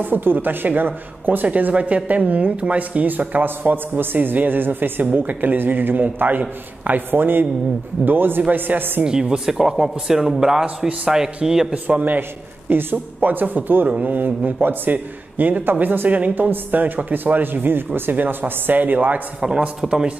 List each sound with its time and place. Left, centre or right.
0.0 s a man's voice: right
9.0 s a man's voice: centre
11.7 s a man's voice: right
19.4 s a man's voice: centre